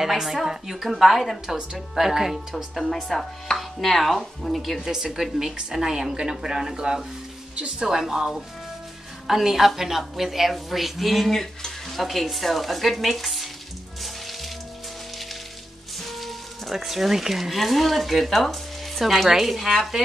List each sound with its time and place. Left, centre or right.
0.0 s a woman's voice: centre
2.9 s a woman's voice: centre
4.8 s a woman's voice: centre
14.0 s music: centre
16.0 s speech: centre